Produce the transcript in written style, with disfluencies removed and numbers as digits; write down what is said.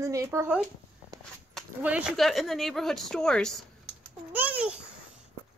The neighborhood? What did you get in the neighborhood stores? This.